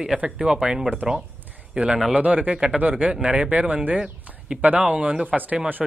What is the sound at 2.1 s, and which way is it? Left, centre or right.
Speech, right.